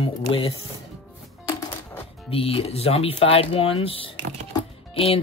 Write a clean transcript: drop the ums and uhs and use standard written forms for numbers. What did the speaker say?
With the zombified ones. And